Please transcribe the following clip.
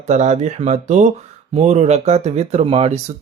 ತರಾವಿಹ್ ಮತ್ತು 3 ರಕತ್ ವಿತ್ರ್ ಮಾಡಿಸುತ್ತಾರೆ.